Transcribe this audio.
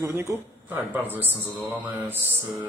Górniku? Tak, bardzo jestem zadowolony z